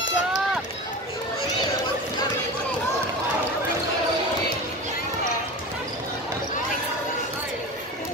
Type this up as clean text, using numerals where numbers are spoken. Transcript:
Job.